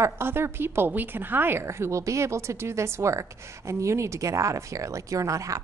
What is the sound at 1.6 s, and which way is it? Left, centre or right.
A woman's voice, right.